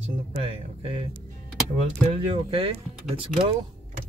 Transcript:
On the pray, okay? I will tell you, okay? Let's go.